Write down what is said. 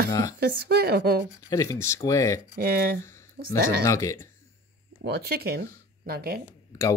No. A squirrel. Anything's square. Yeah. What's that? That's a nugget. What, a chicken nugget?